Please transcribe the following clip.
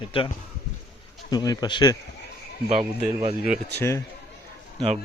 এটা এবং এই পাশে বাবুদের বাড়ি রয়েছে।